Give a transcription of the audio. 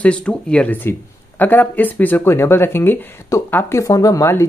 Switch to year receive. अगर आप इस फीचर को इनेबल रखेंगे तो आपके फ़ोन पर मान लीजिए।